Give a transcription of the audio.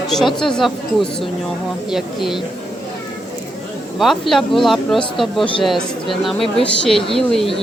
Що це за вкус у нього який? Вафля була просто божественна. Ми би ще їли і.